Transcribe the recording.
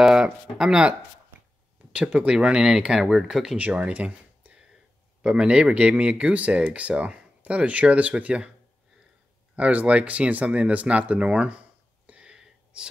I'm not typically running any kind of weird cooking show or anything, but my neighbor gave me a goose egg, so I thought I'd share this with you. I always like seeing something that's not the norm.